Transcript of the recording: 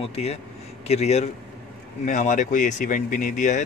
होती है कि रियर में हमारे कोई एसी वेंट भी नहीं दिया है।